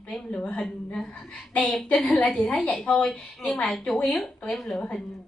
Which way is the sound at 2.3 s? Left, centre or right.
Left.